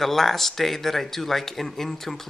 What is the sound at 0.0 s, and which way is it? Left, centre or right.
Speech, centre.